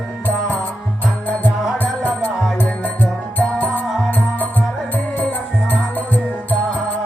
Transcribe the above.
అన్న జాడల బాయన కొంత, నా మరది లక్ష్మణుడింత.